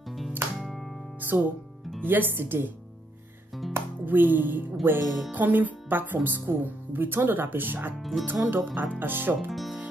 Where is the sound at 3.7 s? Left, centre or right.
Right.